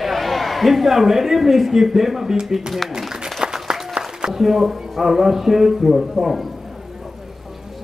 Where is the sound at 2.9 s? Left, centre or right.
Centre.